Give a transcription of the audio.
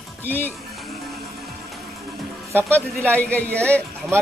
की शपथ दिलाई गई है। हमारे।